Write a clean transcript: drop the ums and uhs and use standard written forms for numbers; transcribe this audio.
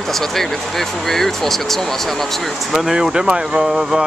Fruktansvärt trevligt. Det får vi utforska till sommar sen, absolut. Men hur gjorde man? Vad